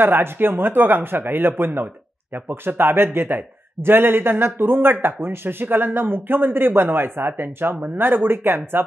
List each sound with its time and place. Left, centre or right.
0.0 s speech: right